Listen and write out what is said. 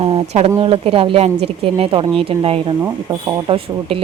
ചടങ്ങുകളൊക്കെ രാവിലെ 5:30-ക്ക് തന്നെ തുടങ്ങിയിട്ടുണ്ടായിരുന്നു. ഇപ്പോൾ ഫോട്ടോ ഷൂട്ടിൽ.